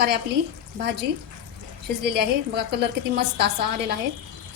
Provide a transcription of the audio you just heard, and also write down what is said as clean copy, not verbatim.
आपली भाजी शिजलेली आहे. बघा, कलर किती मस्त असा आलेला आहे.